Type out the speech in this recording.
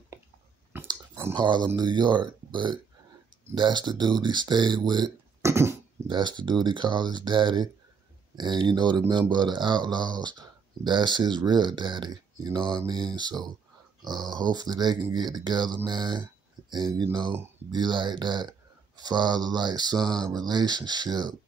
From Harlem, New York. But that's the dude he stayed with. That's the dude he called his daddy. And, you know, the member of the Outlawz, that's his real daddy. You know what I mean? So hopefully they can get together, man, and, you know, be like that father-like son relationship.